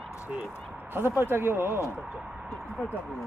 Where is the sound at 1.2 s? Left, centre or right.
Right.